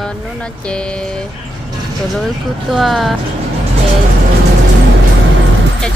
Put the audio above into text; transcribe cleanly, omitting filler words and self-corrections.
Nó chè tụi lối cứ tua.